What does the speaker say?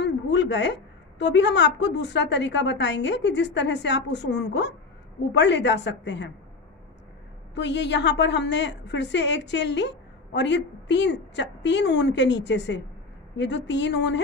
भूल गए तो भी हम आपको दूसरा तरीका बताएंगे कि जिस तरह से आप उस ऊन को ऊपर ले जा सकते हैं। तो ये यहाँ पर हमने फिर से एक चेन ली और ये तीन ऊन के नीचे से, ये जो तीन ऊन है।